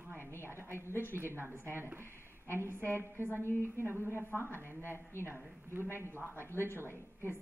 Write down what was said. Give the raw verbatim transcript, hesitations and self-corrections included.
Hire me? I, I literally didn't understand it. And he said, because I knew, you know, we would have fun and that, you know, you would make me laugh, like literally, because.